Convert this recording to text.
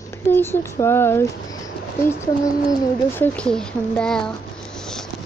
Please subscribe. Please turn on the notification bell.